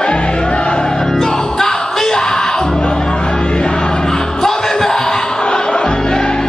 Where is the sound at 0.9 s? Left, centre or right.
Centre.